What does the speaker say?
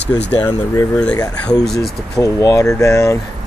Goes down the river. They got hoses to pull water down.